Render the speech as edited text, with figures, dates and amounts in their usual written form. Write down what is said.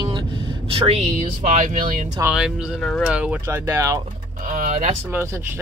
Trees 5 million times in a row, which I doubt. That's the most interesting.